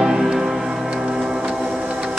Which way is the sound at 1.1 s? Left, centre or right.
Centre.